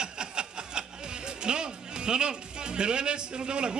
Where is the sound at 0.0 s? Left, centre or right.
Right.